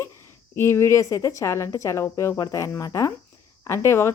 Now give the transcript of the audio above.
ఈ వీడియోస్ అయితే చాలా అంటే చాలా ఉపయోగపడతాయి అన్నమాట. అంటే.